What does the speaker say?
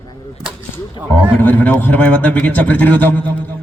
അവിടെ മനോഹരമായി വന്ന മികച്ച പ്രതിരോധം.